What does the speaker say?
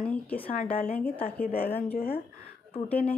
के साथ डालेंगे ताकि बैगन जो है टूटे नहीं।